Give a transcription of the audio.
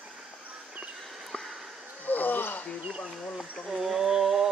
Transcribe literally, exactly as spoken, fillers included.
Ki rup ang ngol lampang.